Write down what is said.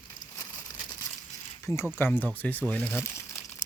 ผึ้งข้าวกำดอกสวยๆนะครับ